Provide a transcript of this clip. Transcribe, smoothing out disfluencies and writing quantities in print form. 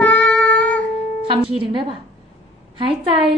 คำทีหนึ่งได้ปะหายใจ